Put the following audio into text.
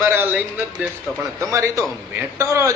મારે આ લઈને નથી બેસતો, પણ તમારી તો મેટર.